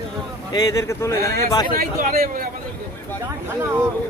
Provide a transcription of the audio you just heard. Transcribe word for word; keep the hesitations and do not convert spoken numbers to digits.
এই এদেরকে তোলো এখানে, এই বাসে।